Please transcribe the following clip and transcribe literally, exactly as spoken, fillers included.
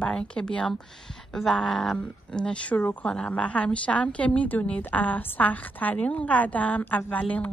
برای اینکه بیام و شروع کنم. و همیشه هم که می‌دونید سخت‌ترین قدم اولین.